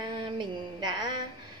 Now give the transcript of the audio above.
Mình đã